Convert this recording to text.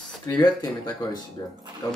С креветками такое себе.